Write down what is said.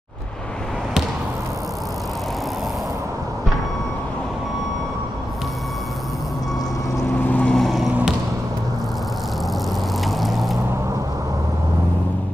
(no speech)